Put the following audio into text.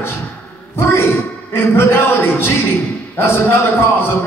Three, infidelity, cheating. That's another cause of